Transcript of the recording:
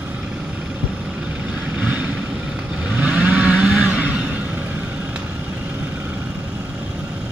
(no speech)